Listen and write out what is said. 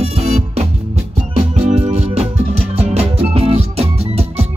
(no speech)